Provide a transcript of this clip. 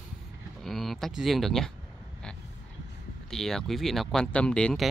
Tách riêng được nhé. Thì quý vị nào quan tâm đến cái